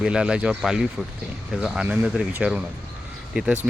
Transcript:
वेलाला जेव्हा पालवी फुटते त्याचा आनंद तर विचारू नका. तिथंच.